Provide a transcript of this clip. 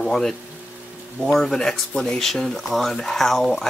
Wanted more of an explanation on how I